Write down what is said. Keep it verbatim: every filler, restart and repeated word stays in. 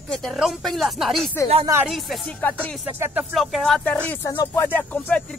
Que te rompen las narices. Las narices, cicatrices, que te flow que aterrices. No puedes competir.